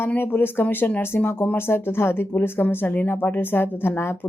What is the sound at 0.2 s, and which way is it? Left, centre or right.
Speech, left.